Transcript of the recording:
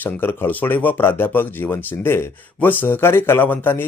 शंकर खळसोडे व प्राध्यापक जीवन शिंदे व सहकारी कलावंतांनी.